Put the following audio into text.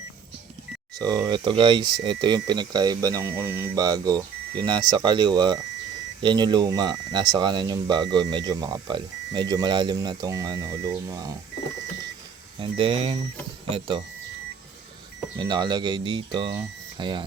So, ito guys, ito yung pinagkaiba ng bago. Yung nasa kaliwa, yan yung luma. Nasa kanan yung bago, medyo makapal. Medyo malalim na tong ano, luma. Oh. And then, ito. May nakalagay dito. Ayan.